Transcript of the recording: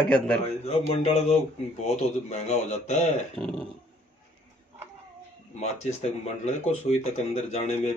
के अंदर। भाई साहब, मंडल तो बहुत महंगा हो जाता है। माचिस तक मंडल को सुई तक अंदर जाने में।